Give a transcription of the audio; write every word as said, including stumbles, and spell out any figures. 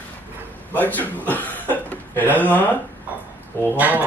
Bak şimdi. Helal lan. Oha.